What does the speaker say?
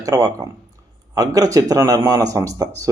చక్రవాకం అగ్ర చిత్ర నిర్మాణ సంస్థ.